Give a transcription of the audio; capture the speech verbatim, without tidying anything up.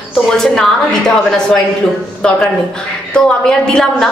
তো বলছে না না দিতে হবে না, সোয়াইন ফ্লু দরকার নেই। তো আমি আর দিলাম না।